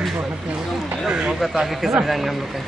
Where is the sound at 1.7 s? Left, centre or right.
Centre.